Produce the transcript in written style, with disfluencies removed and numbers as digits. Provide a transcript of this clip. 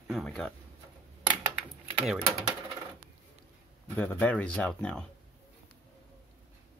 Oh my god. There we go. The battery's out now.